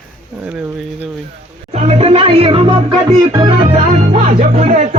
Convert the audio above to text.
अरे भाई, अरे भाई. चालत नाही रुबाब कधी कुणाचा माझ्या पुढे.